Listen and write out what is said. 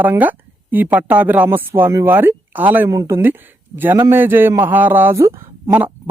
ఈ పట్టాభిరామస్వామి వారి ఆలయం ఉంటుంది. జనమేజయ మహారాజు మన